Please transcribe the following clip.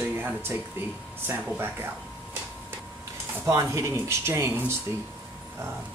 Show you how to take the sample back out. Upon hitting exchange, the